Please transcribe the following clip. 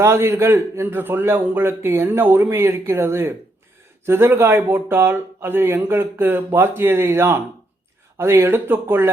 வராதீர்கள் என்று சொல்ல உங்களுக்கு என்ன உரிமை இருக்கிறது? சிதறுகாய் போட்டால் அது எங்களுக்கு பாத்தியதைதான். அதை எடுத்துக்கொள்ள.